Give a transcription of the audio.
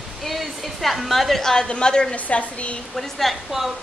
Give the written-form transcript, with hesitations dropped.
It's that mother, the mother of necessity. What is that quote?